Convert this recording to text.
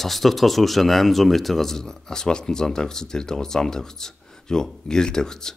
Цас тогтохоос хойш 800 м газар асфальтын зам тавигдсан, тэр дагуу зам тавигдсан. Юу, гэрэл тавигдсан.